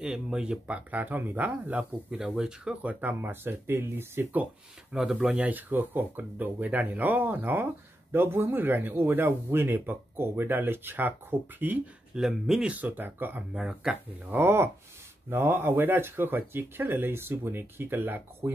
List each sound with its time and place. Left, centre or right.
0.3 s speech: right
0.9 s speech: right
2.1 s speech: centre
2.7 s speech: right
4.9 s speech: centre
5.4 s speech: right
8.1 s speech: right
12.2 s speech: centre
12.6 s speech: right
13.5 s speech: centre
14.3 s speech: right